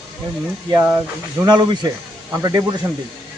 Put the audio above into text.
Zonal অফিসে আমরা deputation দিই।